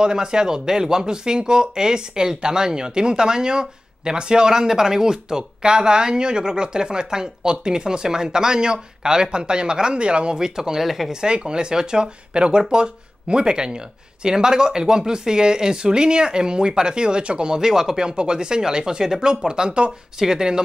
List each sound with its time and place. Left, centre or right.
0.0 s speech: centre